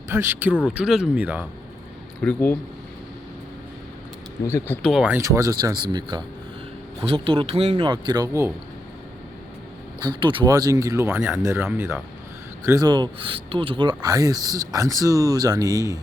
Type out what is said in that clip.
80km로 줄여줍니다. 그리고 요새 국도가 많이 좋아졌지 않습니까? 고속도로 통행료 아끼라고 국도 좋아진 길로 많이 안내를 합니다. 그래서 또 저걸 아예 안 쓰자니.